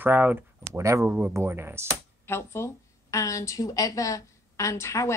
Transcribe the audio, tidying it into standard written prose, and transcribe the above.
Proud of whatever we're born as. Helpful, and whoever and however.